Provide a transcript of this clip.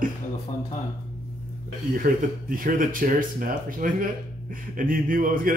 That was a fun time. You heard the chair snap or something like that? And you knew what was gonna